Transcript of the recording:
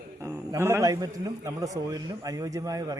നമ്മുടെ ക്ലൈമറ്റിനും നമ്മുടെ സോയിലിനും അനുയോജ്യമായ.